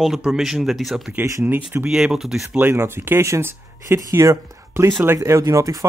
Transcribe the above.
All the permission that this application needs to be able to display the notifications. Hit here, please select AODNotify.